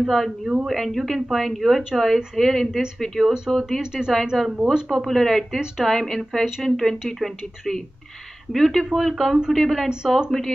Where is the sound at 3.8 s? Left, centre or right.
Centre.